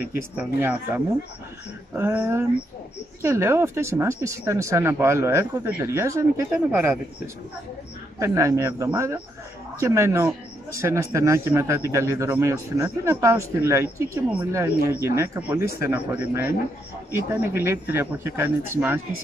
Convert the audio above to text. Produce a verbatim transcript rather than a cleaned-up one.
Εκεί στα νιάτα μου. Ε, και λέω, αυτές οι μάσκες ήταν σαν από άλλο έργο, δεν ταιριάζαν και ήταν απαράδεκτες. Περνάει μια εβδομάδα και μένω σε ένα στενάκι μετά την Καλλιδρομίου στην Αθήνα, πάω στη Λαϊκή και μου μιλάει μια γυναίκα πολύ στεναχωρημένη. Ήταν η γλύπτρια που είχε κάνει τις μάσκες.